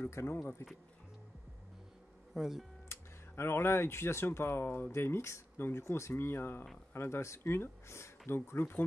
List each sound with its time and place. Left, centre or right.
0.1 s speech: left
2.3 s speech: centre
2.9 s speech: left